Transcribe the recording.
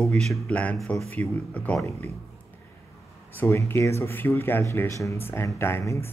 We should plan for fuel accordingly. So in case of fuel calculations and timings,